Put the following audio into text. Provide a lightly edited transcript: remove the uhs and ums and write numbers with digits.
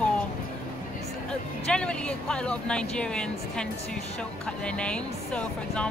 Generally, quite a lot of Nigerians tend to shortcut their names. So, for example,